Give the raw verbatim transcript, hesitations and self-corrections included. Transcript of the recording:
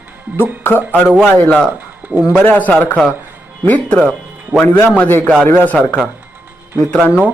दुःख अडवायला उंबऱ्यासारखा, मित्र वणव्यामध्ये गारव्यासारखा. मित्रांनो.